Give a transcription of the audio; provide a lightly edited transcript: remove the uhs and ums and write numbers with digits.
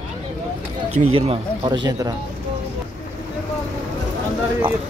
2020 qora Gentra.